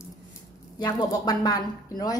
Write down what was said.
อยากบอกบานๆ กินร้อย